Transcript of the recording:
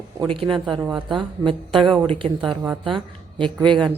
ఉడికిన తర్వాత, మెత్తగా ఉడికిన తర్వాత ఎక్కువే.